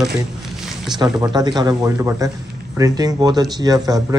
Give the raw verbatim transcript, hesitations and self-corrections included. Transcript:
Print इसका दुपट्टा दिखा रहा है, वही दुपट्टा है। प्रिंटिंग बहुत अच्छी है, फैब्रिक।